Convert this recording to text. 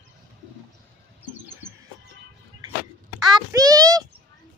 आपी।